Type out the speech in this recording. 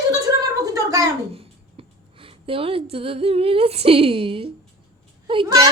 জুতো ছুঁড়ে মারবো কিন্তু ওর গায়ে আমি। তুই আমার জুতো দিয়ে মেরেছিস? ওই।